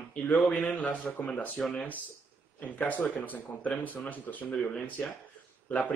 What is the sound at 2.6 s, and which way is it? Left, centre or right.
Speech, left.